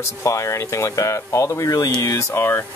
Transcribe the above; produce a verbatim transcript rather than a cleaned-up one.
Supply or anything like that. All that we really use are